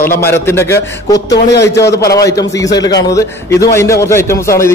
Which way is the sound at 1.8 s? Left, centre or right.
Left.